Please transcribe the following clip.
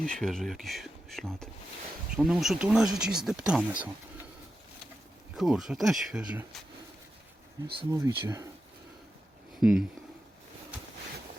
Świeży jakiś ślad. Że one muszą tu leżeć i zdeptane są. Kurczę, też świeży. Niesamowicie.